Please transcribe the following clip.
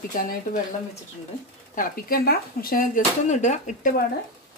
തിളപ്പിക്കാനായിട്ട് വെള്ളം വെച്ചിട്ടുണ്ട്. തിളപ്പിക്കണ്ട, പക്ഷേ ജസ്റ്റ് ഒന്ന് ഇടുക. ഇട്ട പാടെ.